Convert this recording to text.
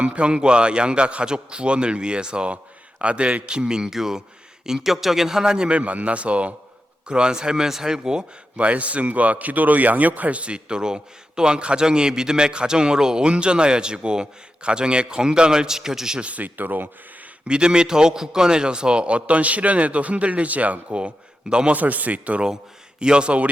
남편과 양가 가족 구원을 위해서 아들 김민규 인격적인 하나님을 만나서 그러한 삶을 살고 말씀과 기도로 양육할 수 있도록, 또한 가정이 믿음의 가정으로 온전하여지고 가정의 건강을 지켜주실 수 있도록, 믿음이 더욱 굳건해져서 어떤 시련에도 흔들리지 않고 넘어설 수 있도록, 이어서 우리